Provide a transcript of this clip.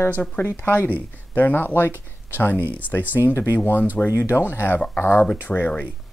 Are pretty tidy. They're not like Chinese. They seem to be ones where you don't have arbitrary